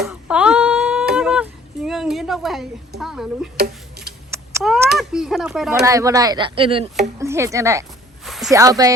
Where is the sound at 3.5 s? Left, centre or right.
Right.